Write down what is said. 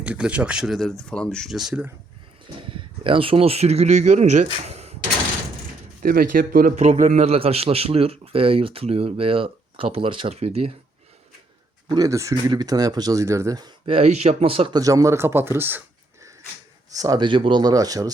Elektrikle çakışır ederdi falan düşüncesiyle. En son o sürgülüyü görünce demek ki hep böyle problemlerle karşılaşılıyor veya yırtılıyor veya kapılar çarpıyor diye. Buraya da sürgülü bir tane yapacağız ileride. Veya hiç yapmasak da camları kapatırız. Sadece buraları açarız.